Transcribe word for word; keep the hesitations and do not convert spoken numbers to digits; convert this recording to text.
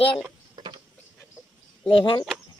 Eleven.